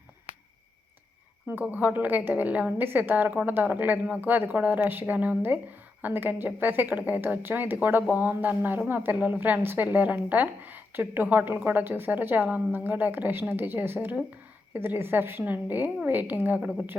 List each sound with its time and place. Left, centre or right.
1.7 s a woman's voice: right
4.2 s a woman's voice: right